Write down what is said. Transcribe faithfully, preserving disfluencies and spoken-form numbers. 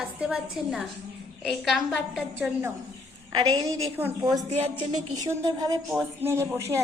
আসতে পারছেন না এই কামবারটার জন্য। আর এই দেখুন, পোজ দেওয়ার জন্য কি সুন্দরভাবে পোজ মেরে বসে।